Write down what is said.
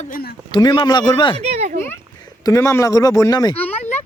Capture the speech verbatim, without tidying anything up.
তুমি মামলা করবা? তুমি মামলা করবা বোন নামে? আমার।